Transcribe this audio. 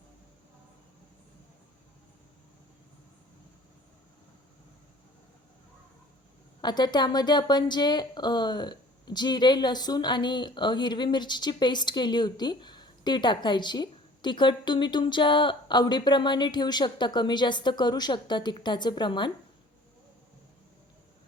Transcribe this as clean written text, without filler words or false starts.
आता त्यामध्ये आपण जे जिरे, लसूण आणि हिरवी मिरचीची पेस्ट केली होती ती टाकायची. तिखट तुम्ही तुमच्या आवडीप्रमाणे ठेवू शकता, कमी जास्त करू शकता तिखटाचं प्रमाण.